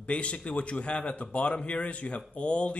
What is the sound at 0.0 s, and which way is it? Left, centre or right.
A man's voice, left.